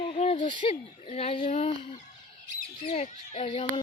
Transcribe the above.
ওখানে ধরছে রাজমা যেমন।